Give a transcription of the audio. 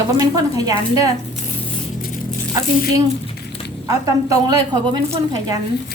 บ่แม่นคนขยันเด้อ เอาจริงๆ เอาตามตรงเลยข่อยบ่แม่นคนขยัน